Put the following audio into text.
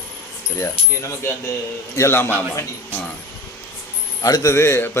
சரியா? நமக்கு அந்த எல்லாம் ஆமாம் ஆமாம். அடுத்தது இப்போ.